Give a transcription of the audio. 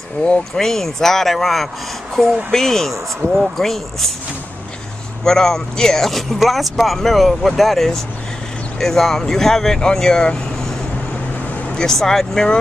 Walgreens. Ah, that rhyme. Cool beans. Walgreens. But yeah, blind spot mirror, what that is, is you have it on your side mirror.